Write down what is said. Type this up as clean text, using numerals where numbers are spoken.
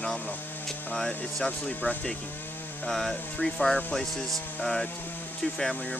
Phenomenal. It's absolutely breathtaking. Three fireplaces, two family rooms.